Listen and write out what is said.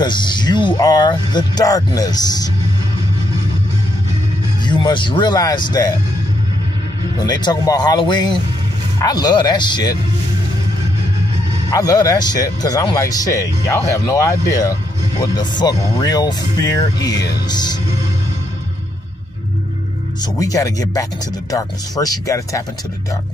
Because you are the darkness. You must realize that. When they talk about Halloween, I love that shit. I love that shit because I'm like, shit, y'all have no idea what the fuck real fear is. So we got to get back into the darkness. First, you got to tap into the darkness.